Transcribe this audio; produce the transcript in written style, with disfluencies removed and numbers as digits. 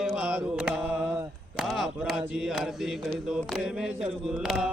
वारुळा. कापुराची आरती करीतो प्रेमे सद्गुरुला.